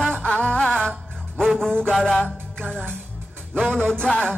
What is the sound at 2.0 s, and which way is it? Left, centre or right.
Music, left.